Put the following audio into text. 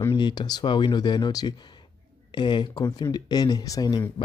I mean, transfer window, they are not confirmed any signing.